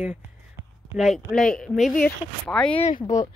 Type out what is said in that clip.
Like maybe it's a fire, but.